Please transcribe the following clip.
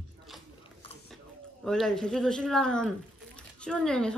원래 제주도 신랑은 신혼여행에.